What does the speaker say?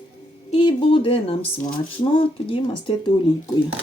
І буде нам смачно тоді мастити олійкою.